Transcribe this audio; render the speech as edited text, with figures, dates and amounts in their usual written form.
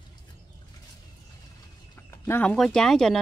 Nó không có trái cho nên.